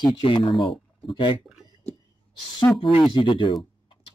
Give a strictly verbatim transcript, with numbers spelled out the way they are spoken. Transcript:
Keychain remote, okay? Super easy to do.